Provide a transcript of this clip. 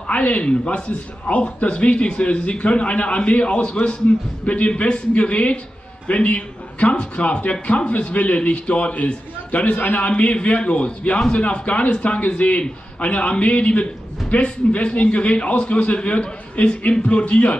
Allen, was ist auch das Wichtigste ist, Sie können eine Armee ausrüsten mit dem besten Gerät. Wenn die Kampfkraft, der Kampfeswille nicht dort ist, dann ist eine Armee wertlos. Wir haben es in Afghanistan gesehen. Eine Armee, die mit bestem westlichen Gerät ausgerüstet wird, ist implodiert.